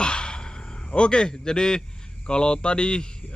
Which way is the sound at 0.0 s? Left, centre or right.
Left.